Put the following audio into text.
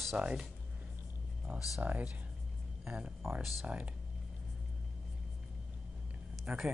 Side, L side, and R side. Okay.